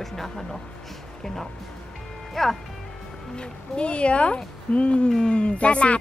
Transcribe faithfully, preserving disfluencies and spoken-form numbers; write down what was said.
Euch nachher noch. Genau. Ja. Hier. Hm, das sieht